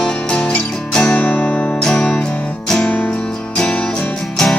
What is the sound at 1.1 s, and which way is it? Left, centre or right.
Music, left.